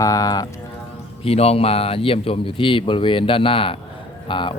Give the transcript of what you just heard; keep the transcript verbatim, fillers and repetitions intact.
พี่น้องมาเยี่ยมชมอยู่ที่บริเวณด้านหน้า อ่า